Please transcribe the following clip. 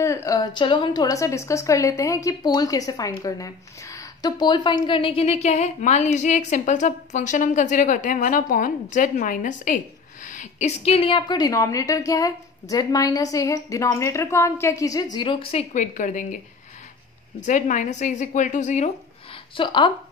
चलो हम थोड़ा सा डिस्कस कर लेते हैं कि पोल कैसे फाइंड करना है। तो पोल फाइंड करने के लिए क्या है, मान लीजिए एक सिंपल सा फंक्शन हम कंसिडर करते हैं 1 upon z minus a। इसके लिए आपका डिनोमिनेटर क्या है, z minus ए है। डिनोमिनेटर को आप क्या कीजिए, 0 से इक्वेट कर देंगे, z minus a is equal to 0। So अब